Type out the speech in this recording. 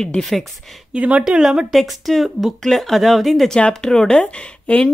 Defects. இது மட்டும் இல்லாமல் டெக்ஸ்ட் புக்கில், அதாவது இந்த சாப்டரோட.